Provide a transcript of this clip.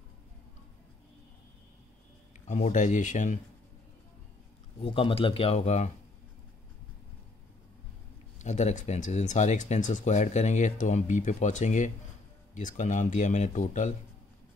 Amortisation, ओ का मतलब क्या होगा? Other expenses. इन सारे एक्सपेंसेस को ऐड करेंगे तो हम बी पे पहुंचेंगे, जिसका नाम दिया मैंने टोटल।